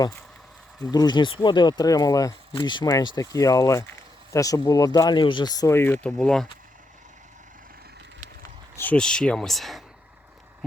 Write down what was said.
Дружні сходи отримали більш-менш такі, але те, що було далі вже з соєю, то було щось з чимось.